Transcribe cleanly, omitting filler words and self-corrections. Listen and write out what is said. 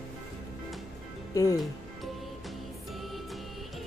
A.